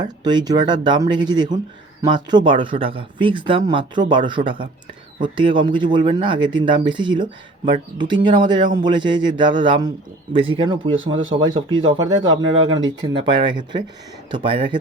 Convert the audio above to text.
তো এই জোড়াটার দাম রেখেছি দেখুন মাত্র 1200 টাকা, ফিক্সড দাম মাত্র 1200 টাকা। ওর থেকে কম কিছু বলবেন না, আগের দিন দাম বেশি ছিল, বাট দু তিনজন আমাদের এরকম বলেছে যে দাদা দাম বেশি কেন, পুজোর সময় তো সবাই সব কিছুতে অফার দেয়, তো আপনারা কেন দিচ্ছেন না পায়রার ক্ষেত্রে? তো পায়রার ক্ষেত্রে।